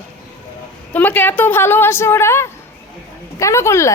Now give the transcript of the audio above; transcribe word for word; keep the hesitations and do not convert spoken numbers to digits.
তোমাকে এত ভালোবাসে ওরা, কেন করলা?